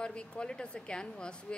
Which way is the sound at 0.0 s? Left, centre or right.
Centre.